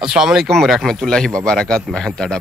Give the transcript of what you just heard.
السلام علیکم ورحمۃ اللہ وبرکاتہ۔ میں ہاں تہاڈا